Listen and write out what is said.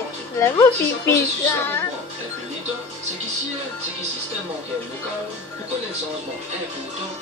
La mo pipi sa. Inpe letan, seki sir, seki sistem banker lokal pou konn enn sanzman inportan.